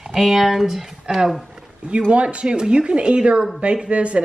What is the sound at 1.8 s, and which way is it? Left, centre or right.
Speech, right.